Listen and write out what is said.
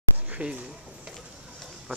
Crazy.